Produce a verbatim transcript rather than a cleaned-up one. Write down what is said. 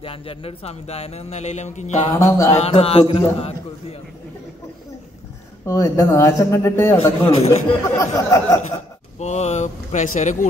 ധ്യാൻ ചേട്ടന്റെ ഒരു സംവിധായകൻ എന്ന നിലയിൽ നമുക്ക് ഇനി കാണാൻ കാണാൻ ആഗ്രഹം കൊതിയാ. ആ, കൊതിയാണ്. ഓ, എന്റെ നാശം കണ്ടിട്ടേ അടങ്ങുള്ളൂ. ഇപ്പോ പ്രേക്ഷകരെ.